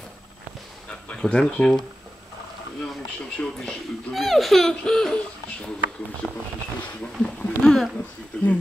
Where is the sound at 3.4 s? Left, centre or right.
Centre.